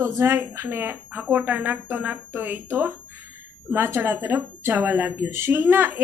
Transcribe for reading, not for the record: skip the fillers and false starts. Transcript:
જાય અને હાકોટા નાખતો નાખતો એ તો માચડા તરફ જવા લાગ્યો. સિંહના.